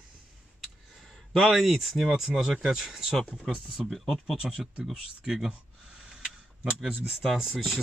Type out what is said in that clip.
No ale nic, nie ma co narzekać. Trzeba po prostu sobie odpocząć od tego wszystkiego. Nabrać dystansu i się